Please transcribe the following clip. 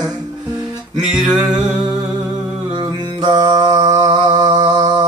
見るんだ。